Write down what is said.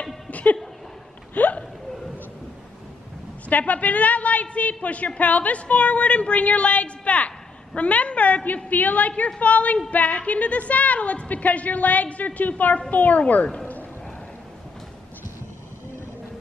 Step up into that light seat, push your pelvis forward and bring your legs back. Remember, if you feel like you're falling back into the saddle, it's because your legs are too far forward.